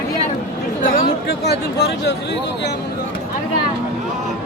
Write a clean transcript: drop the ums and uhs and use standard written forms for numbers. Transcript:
কয়দিন পরে বেচলেই তো কেমন।